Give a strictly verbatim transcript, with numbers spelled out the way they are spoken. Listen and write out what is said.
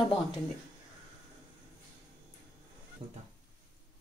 బాగుంటుంది.